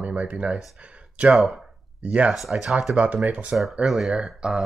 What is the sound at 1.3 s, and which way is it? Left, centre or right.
Speech, centre.